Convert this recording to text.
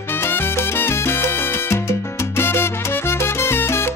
(no speech)